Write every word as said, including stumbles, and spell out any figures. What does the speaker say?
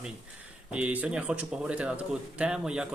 Амінь. І сьогодні я хочу поговорити на таку тему, як